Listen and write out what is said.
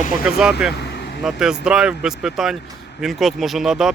Показати на тест-драйв без питань. VIN-код можу надати.